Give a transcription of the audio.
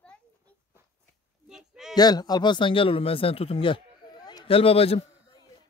Gel Alparslan gel oğlum, ben seni tutum gel. Gel babacım.